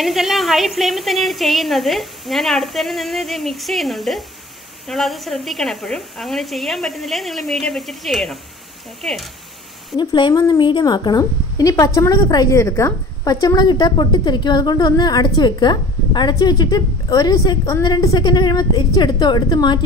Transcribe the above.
ഞാനിതെല്ലാം ഹൈ ഫ്ലെയിമിൽ തന്നെയാണ് ചെയ്യുന്നത്. ഞാൻ അടുത്ത് തന്നെ നിന്ന് ഇത് മിക്സ് ചെയ്യുന്നുണ്ട്. നിങ്ങളത് ശ്രദ്ധിക്കണം എപ്പോഴും. അങ്ങനെ ചെയ്യാൻ പറ്റുന്നില്ലെങ്കിൽ നിങ്ങൾ മീഡിയം വെച്ചിട്ട് ചെയ്യണം. ഓക്കെ, ഇനി ഫ്ലെയിം ഒന്ന് മീഡിയം ആക്കണം. ഇനി പച്ചമുളക് ഫ്രൈ ചെയ്തെടുക്കാം. പച്ചമുളക് ഇട്ടാൽ പൊട്ടിത്തെറിക്കും. അതുകൊണ്ട് ഒന്ന് അടച്ചു വെക്കുക. അടച്ചു വെച്ചിട്ട് 1-2 സെക്കൻഡ് കഴിയുമ്പോൾ തിരിച്ചെടുത്ത് മാറ്റി.